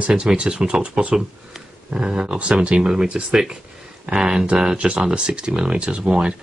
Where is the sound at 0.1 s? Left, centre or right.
Centre.